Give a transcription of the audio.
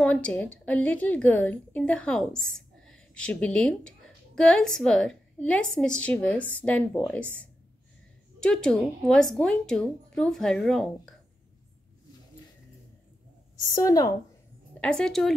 Wanted a little girl in the house. She believed girls were less mischievous than boys. Tutu was going to prove her wrong. So now, as I told